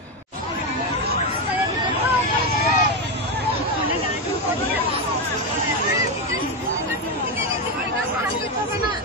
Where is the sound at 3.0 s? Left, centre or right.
Right.